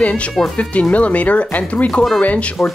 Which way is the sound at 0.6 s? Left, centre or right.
Left.